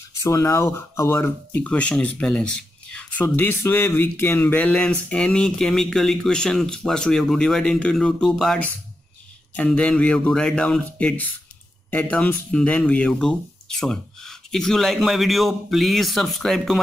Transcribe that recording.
So now our equation is balanced. So this way we can balance any chemical equation. First we have to divide into two parts, and then we have to write down its atoms, and then we have to solve. If you like my video, please subscribe to my